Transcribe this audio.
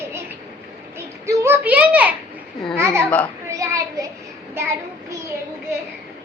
तुम पिएंगे? वाह। दारू पिएंगे।